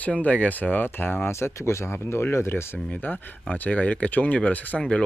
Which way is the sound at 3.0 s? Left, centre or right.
Left.